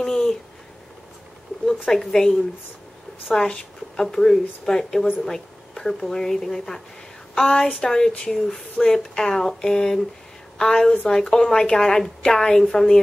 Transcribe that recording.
Looks like veins slash a bruise, but it wasn't like purple or anything like that. I started to flip out and I was like, oh my god, I'm dying from the